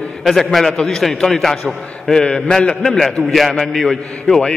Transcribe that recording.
Ezek mellett az isteni tanítások mellett nem lehet úgy elmenni, hogy jó van,